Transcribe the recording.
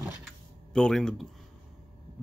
Building the